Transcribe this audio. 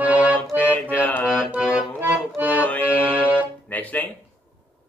पे जादू कोई। Next line.